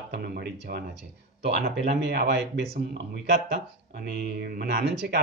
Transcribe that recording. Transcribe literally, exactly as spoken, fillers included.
તમને મળી જ જવાના છે. તો આના પહેલાં મેં આવા એક બે સમ મૂક્યા હતા અને મને આનંદ છે કે.